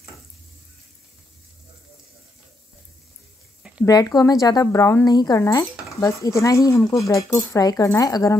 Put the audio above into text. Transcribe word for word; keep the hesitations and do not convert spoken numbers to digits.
Bread को हमें ज़्यादा ब्राउन नहीं करना है, बस इतना ही हमको ब्रेड को फ्राई करना है। अगर हम